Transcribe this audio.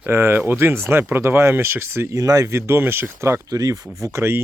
Один з найпродаваєміших і найвідоміших тракторів в Україні.